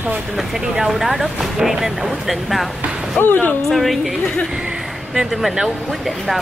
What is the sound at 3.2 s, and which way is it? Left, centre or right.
Speech, left.